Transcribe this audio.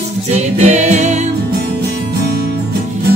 К тебе.